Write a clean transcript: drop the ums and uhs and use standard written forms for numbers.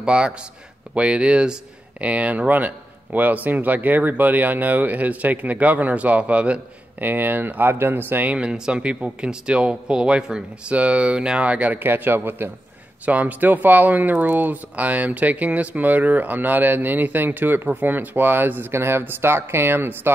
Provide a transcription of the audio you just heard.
Box the way it is and run it. Well, it seems like everybody I know has taken the governors off of it, and I've done the same, and some people can still pull away from me. So now I got to catch up with them. So I'm still following the rules. I am taking this motor. I'm not adding anything to it performance-wise. It's going to have the stock cam, the stock